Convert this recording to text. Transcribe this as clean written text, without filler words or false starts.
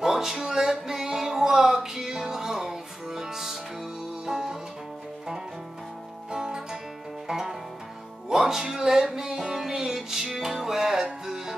Won't you let me walk you home from school? Won't you let me meet you at the